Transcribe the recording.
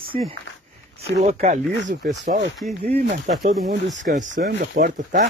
Se localiza o pessoal aqui. Ih, mas tá todo mundo descansando, a porta tá.